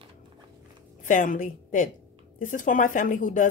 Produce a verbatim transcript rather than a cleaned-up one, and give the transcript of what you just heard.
Family that this is for my family who does.